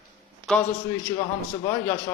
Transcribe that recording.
Qazı, suyu, işığı hamısı var. Yaşayış.